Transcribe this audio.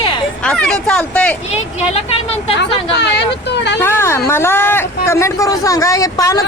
असं ते चालतंय. ह्याला काय म्हणतात सांगा मला. हा, मला कमेंट करून सांगा हे पान.